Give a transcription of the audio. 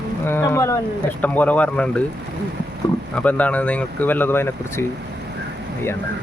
ഇഷ്ടം പോലെ വരണുണ്ട്. അപ്പോൾ എന്താണ് നിങ്ങൾക്ക് വല്ലതും അതിനെക്കുറിച്ച് അറിയാണ്ട?